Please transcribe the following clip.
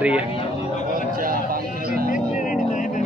رہی ہے۔